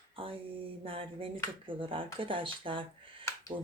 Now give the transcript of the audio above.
Ay, merdiveni takıyorlar arkadaşlar.